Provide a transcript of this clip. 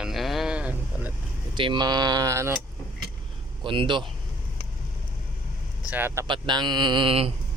Ito yung mga ano, kondo sa tapat ng